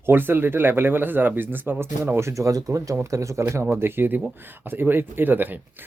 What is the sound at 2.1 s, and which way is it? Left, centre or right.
Speech, right.